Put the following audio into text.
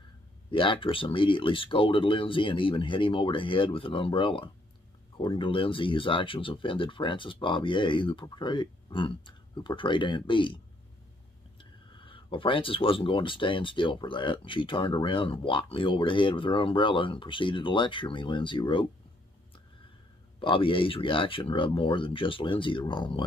The actress immediately scolded Lindsay and even hit him over the head with an umbrella. According to Lindsay, his actions offended Frances Bavier, who portrayed Aunt Bee. Well, Frances wasn't going to stand still for that, and she turned around and whacked me over the head with her umbrella and proceeded to lecture me, Lindsay wrote. Bavier's reaction rubbed more than just Lindsay the wrong way.